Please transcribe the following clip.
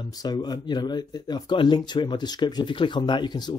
You know, I've got a link to it in my description. If you click on that, you can sort of